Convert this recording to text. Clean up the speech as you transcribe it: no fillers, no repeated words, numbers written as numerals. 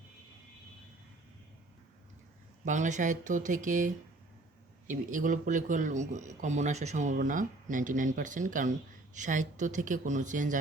বাংলা সাহিত্য থেকে এগুলো পড়লে কমন আসার সম্ভাবনা 99%, কারণ সাহিত্য থেকে কোনো চেঞ্জ।